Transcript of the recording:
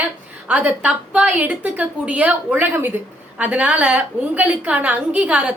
அதை தப்பா எடுத்துக்க கூடிய உலகம் இது. அதனால உங்களுக்கான அங்கீகாரத்தை.